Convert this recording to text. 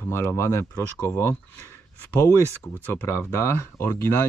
Pomalowane proszkowo. W połysku, co prawda. Oryginalnie.